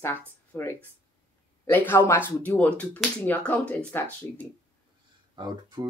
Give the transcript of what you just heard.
Start Forex? Like, how much would you want to put in your account and start trading? I would put.